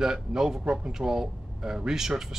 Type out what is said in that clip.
The Nova Crop Control research